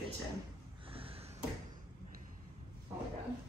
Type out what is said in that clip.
Kitchen. Oh my god.